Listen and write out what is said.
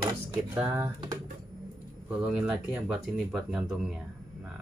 Terus kita bolongin lagi yang buat sini buat gantungnya. Nah,